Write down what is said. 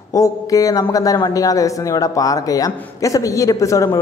Okay, നമുക്കെന്തായാലും വണ്ടികളൊക്കെ just ഒന്ന് ഇവിടെ പാർക്ക് ചെയ്യാം ഗൈസ്. അപ്പോൾ ഈ ഒരു എപ്പിസോഡ് മുഴുവൻ.